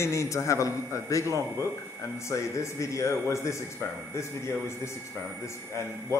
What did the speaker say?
Need to have a big logbook and say this video was this experiment, this video was this experiment, this, and what.